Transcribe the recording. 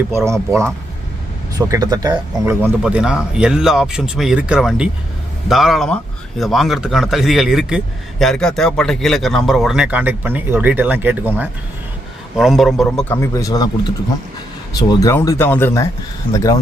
போகிறவங்க போகலாம். ஸோ கிட்டத்தட்ட உங்களுக்கு வந்து பார்த்திங்கன்னா எல்லா ஆப்ஷன்ஸுமே இருக்கிற வண்டி. தாராளமாக இதை வாங்குறதுக்கான தகுதிகள் இருக்குது. யாருக்கா தேவைப்பட்ட கீழே இருக்கிற நம்பரை உடனே காண்டாக்ட் பண்ணி இதோட டீட்டெயிலாம் கேட்டுக்கோங்க. ரொம்ப ரொம்ப ரொம்ப கம்மி ப்ரைஸில் தான் கொடுத்துட்ருக்கோம். ஸோ ஒரு கிரவுண்டுக்கு தான் வந்திருந்தேன். அந்த கிரவுண்ட்.